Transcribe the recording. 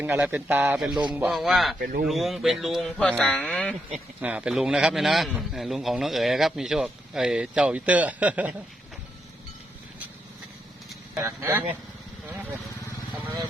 อะไรเป็นตาเป็นลุงบอก บอกว่า เป็นลุง ลุงเป็นลุงพ่อสัง เป็นลุงนะครับเนี่ยนะลุงของน้องเอ๋ยครับ มีโชคไอ้เจ้าวิเตอร์ ฮะทำไมไม่